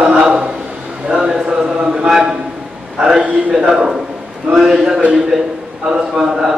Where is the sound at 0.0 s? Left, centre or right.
Centre.